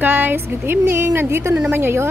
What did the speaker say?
Guys, good evening. Nandito na naman ngayon.